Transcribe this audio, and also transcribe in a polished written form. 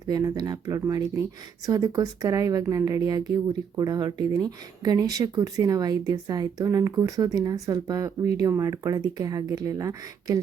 ಅನ್ನೋದನ್ನು ಅಪ್ಲೋಡ್ ಮಾಡಿದ್ದೀನಿ. ಸೊ ಅದಕ್ಕೋಸ್ಕರ ಇವಾಗ ನಾನು ರೆಡಿಯಾಗಿ ಊರಿಗೆ ಕೂಡ ಹೊರಟಿದ್ದೀನಿ. ಗಣೇಶ ಕೂರಿಸಿ ನಾವು 5 ದಿವಸ ಆಯಿತು. ನಾನು ಕೂರಿಸೋ ದಿನ ಸ್ವಲ್ಪ ವೀಡಿಯೋ ಮಾಡ್ಕೊಳ್ಳೋದಕ್ಕೆ ಆಗಿರಲಿಲ್ಲ. ಕೆಲಸ.